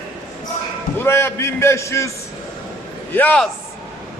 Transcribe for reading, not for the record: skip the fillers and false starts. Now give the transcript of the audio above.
Buraya 1500 yaz.